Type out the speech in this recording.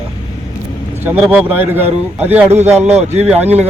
చంద్రబాబు నాయుడు గారు, అదే అడుగుదాల్లో జీవి ఆంజనేయులు.